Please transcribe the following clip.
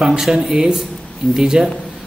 Function is integer.